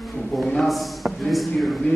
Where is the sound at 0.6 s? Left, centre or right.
Centre.